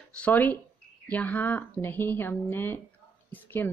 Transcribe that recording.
Sorry, यहाँ नहीं, हमने इसके।